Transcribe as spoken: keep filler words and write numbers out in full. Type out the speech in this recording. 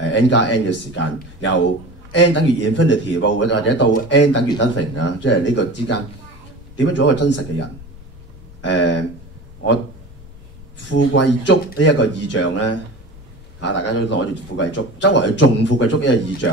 誒 N 加 N 嘅時間，由 N 等於 infinity 或者到 N 等於 nothing 啊，即係呢個之間點樣做一個真實嘅人？誒、我富貴竹呢一個意象咧嚇，大家都攞住富貴竹，周圍去種富貴竹呢個意象。